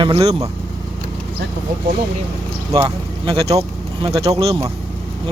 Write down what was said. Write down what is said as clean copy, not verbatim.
มันลืมบ่ นะผมลงนี่ บ่มันกระจกลืมบ่?